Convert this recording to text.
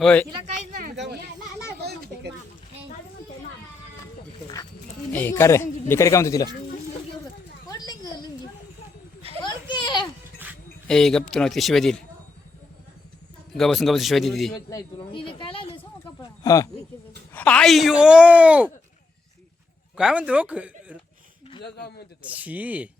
होय. हिला काहीच नाही. ए का रे, भिकारी का म्हणतो तिला? ओढ लुंगी, लुंगी. ओढ की. ए गप, तुला ते शिवाय देईल. गबसून गबसून शिवाय देते ती. तिने काय लावलं सांगू कपडा? हा, आयो, काय म्हणतो? छी.